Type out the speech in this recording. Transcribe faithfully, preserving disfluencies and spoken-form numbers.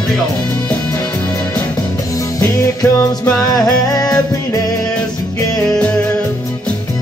We go. Here comes my happiness again.